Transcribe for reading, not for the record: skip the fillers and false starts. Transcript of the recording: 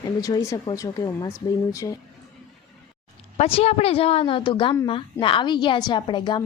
તમે જોઈ શકો છો કે મસ્ત બન્યું છે. પછી આપણે જવાનું હતું ગામમાં ને આવી ગયા છે આપણે ગામ.